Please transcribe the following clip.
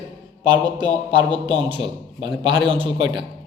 পার্বত্য পার্বত্য অঞ্চল মানে পাহাড়ি অঞ্চল কয়টা?